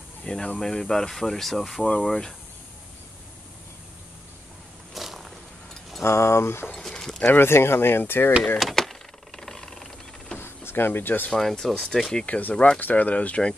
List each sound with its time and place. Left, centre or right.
0.2 s speech: centre
2.0 s speech: centre
4.9 s walk: centre
6.0 s speech: left
6.7 s a sound: centre
7.2 s speech: left
8.5 s speech: centre
9.4 s mechanisms: centre
10.4 s a sound: left
11.3 s speech: centre
12.3 s speech: left
12.5 s speech: left
12.8 s speech: left